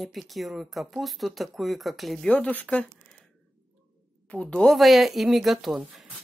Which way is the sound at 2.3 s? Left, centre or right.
Left.